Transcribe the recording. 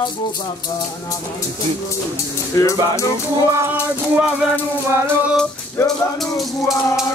Yo ba nou kou a, kou a fè nou mal o. Yo ba nou kou a.